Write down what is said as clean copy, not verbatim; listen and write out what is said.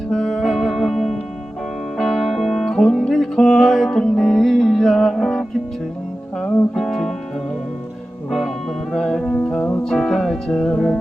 ธอ คนที่คอยตรงนี้อยากคิดถึงเขาคิดถึงเธอ ว่าเมื่อไรเขาจะได้เจอ